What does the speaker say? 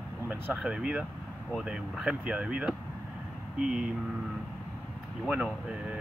Un mensaje de vida o de urgencia de vida. Y bueno,